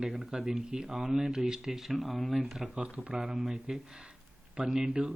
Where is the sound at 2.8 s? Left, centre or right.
Right.